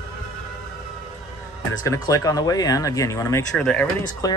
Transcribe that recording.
And it's going to click on the way in. Again, you want to make sure that everything's clear.